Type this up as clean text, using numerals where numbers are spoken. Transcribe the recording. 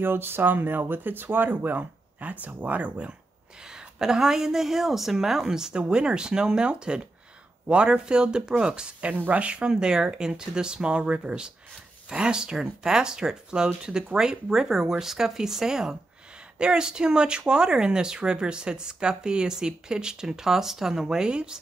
Old sawmill with its water wheel. That's a water wheel. But high in the hills and mountains, the winter snow melted. Water filled the brooks and rushed from there into the small rivers. Faster and faster it flowed to the great river where Scuffy sailed. "There is too much water in this river," said Scuffy as he pitched and tossed on the waves.